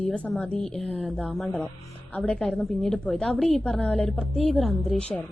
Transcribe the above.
ജീവസമാധി മണ്ഡപം അവിടേക്കായിരുന്നു പിന്നീട് പോയത്. അവിടെ ഈ പറഞ്ഞ പോലെ ഒരു പ്രത്യേക ഒരു അന്തരീക്ഷമായിരുന്നു.